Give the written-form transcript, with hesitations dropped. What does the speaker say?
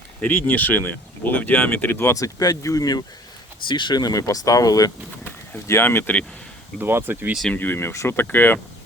Рідні шини були в діаметрі 25 дюймів. Ці шини ми поставили в діаметрі 28 дюймів. Що таке?